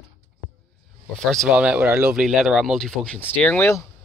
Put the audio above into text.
We're first of all met with our lovely leather-wrapped multifunction steering wheel.